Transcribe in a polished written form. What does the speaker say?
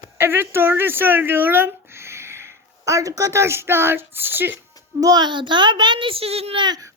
Evet, doğru söylüyorum. Arkadaşlar, bu arada ben de sizinle.